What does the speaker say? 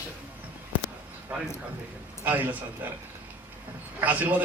ಹಾಂ, ಇಲ್ಲ ಸರ್, ಬೇರೆ ಆ ಸಿನಿಮಾದಲ್ಲಿ.